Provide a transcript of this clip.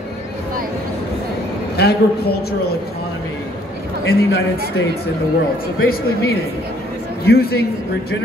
Agricultural economy in the United States and the world. So basically meaning using regenerative